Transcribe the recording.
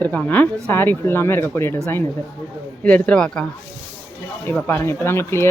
இருக்காங்க. சாரீ ஃபுல்லாமே இருக்கக்கூடிய டிசைன் இது. இது எடுத்துருவாக்கா. இப்போ பாருங்கள், இப்போ தான் உங்களுக்கு கிளியர்.